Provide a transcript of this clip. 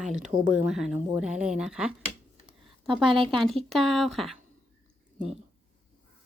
หรือโทรเบอร์มาหาน้องโบได้เลยนะคะ ต่อไปรายการที่ 9 ค่ะ นี่